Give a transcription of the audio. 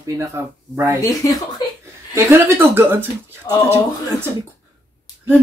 Pinaka-bright. Di okay. Kaya kana bitaw gaan sa Oo. Ko.